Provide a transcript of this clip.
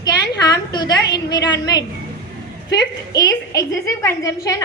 Can harm to the environment. Fifth is excessive consumption.